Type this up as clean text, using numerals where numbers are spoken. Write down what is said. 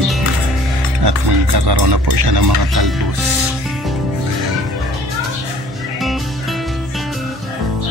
At magkakaroon na po siya ng mga talbos. Ayan.